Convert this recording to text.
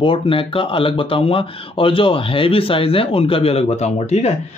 Boat नेक का अलग बताऊंगा और जो हैवी साइज है उनका भी अलग बताऊंगा, ठीक है।